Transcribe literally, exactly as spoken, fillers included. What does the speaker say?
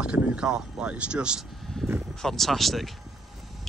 Like a new car. Like, it's just fantastic.